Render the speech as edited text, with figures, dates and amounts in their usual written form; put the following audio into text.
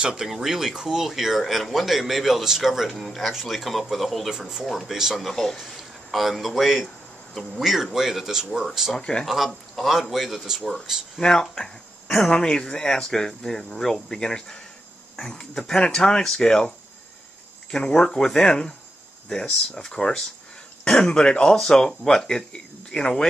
Something really cool here, and one day maybe I'll discover it and actually come up with a whole different form based on the weird way that this works. Okay. Odd way that this works. Now, let me ask a real beginners. The pentatonic scale can work within this, of course, but it also, in a way.